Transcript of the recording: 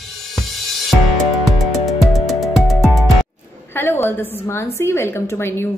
Hello all, this is Mansi. Welcome to my new